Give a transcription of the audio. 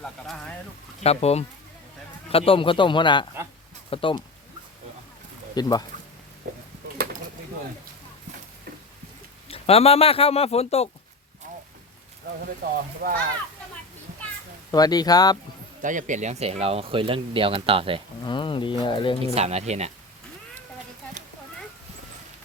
ครับผม ข้าวต้มข้าวต้มหัวหน้า ข้าวต้ม กินบ่ มามามาเข้ามาฝนตก เราจะไปต่อว่า สวัสดีครับ เจ้าอย่าเปลี่ยนเรื่องเสียเราคุยเรื่องเดียวกันต่อสิ อืมดีนะเรื่อง อีก นี้ 3 นาทีน่ะ สวัสดีค่ะทุกคนนะ